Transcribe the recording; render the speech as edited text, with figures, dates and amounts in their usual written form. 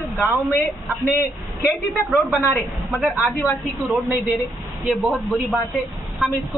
गांव में अपने खेती तक रोड बना रहे, मगर आदिवासी को रोड नहीं दे रहे। ये बहुत बुरी बात है। हम इसको।